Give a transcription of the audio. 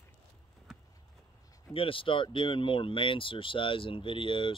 I'm gonna start doing more Mancer sizing videos.